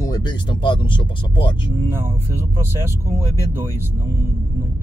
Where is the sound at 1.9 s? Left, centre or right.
Centre.